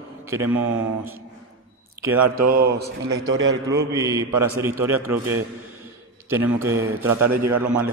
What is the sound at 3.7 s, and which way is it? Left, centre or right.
A man's voice, centre.